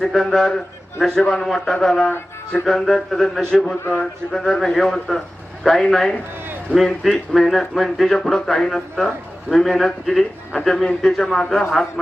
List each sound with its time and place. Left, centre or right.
0.0 s a man's voice: centre